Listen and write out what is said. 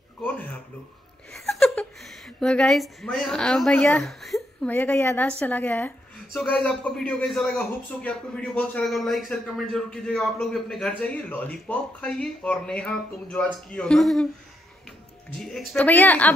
कौन है आप लोग? तो गाइस भैया का याददाश्त चला गया है। सो गाइस आपको वीडियो कैसा लगा? होप सो कि आपको वीडियो बहुत अच्छा लगा। Like share comment जरूर कीजिएगा। आप लोग भी अपने घर जाइए, लॉलीपॉप खाइए। और नेहा तुम जो आज की हो ना जी, तो भैया अब।